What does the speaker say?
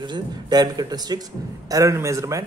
Dynamic characteristics, error in measurement.